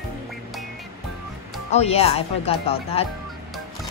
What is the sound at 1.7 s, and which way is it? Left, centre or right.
Speech, centre.